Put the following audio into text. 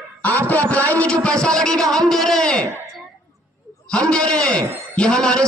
आपको अप्लाई में जो पैसा लगेगा हम दे रहे हैं, हम दे रहे हैं। ये हमारे।